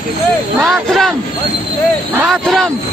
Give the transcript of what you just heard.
Mataram, Mataram.